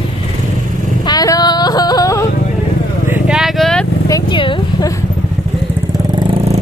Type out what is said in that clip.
Hello. Yeah, good. Thank you.